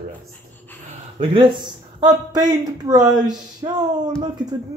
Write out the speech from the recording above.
Look at this, a paintbrush. Oh, look, it's a